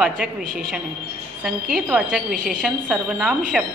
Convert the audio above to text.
वाचक विशेषण है। संकेतवाचक विशेषण सर्वनाम शब्द।